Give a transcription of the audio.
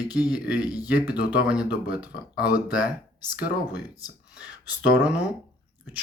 Які є підготовані до битви, але де скеровуються? В сторону.